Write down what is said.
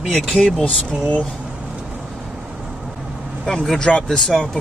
Me a cable spool. I'm gonna drop this off.